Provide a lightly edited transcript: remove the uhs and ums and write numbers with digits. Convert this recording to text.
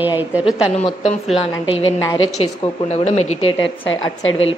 అవుతారు. తను మొత్తం ఫుల్ ఆన్, అంటే ఈవెన్ మ్యారేజ్ చేసుకోకుండా కూడా మెడిటేటర్ అటు సైడ్ వెళ్ళి.